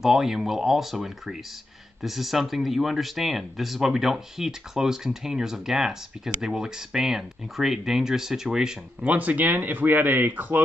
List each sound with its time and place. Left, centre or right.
0.0 s speech: centre
9.0 s speech: right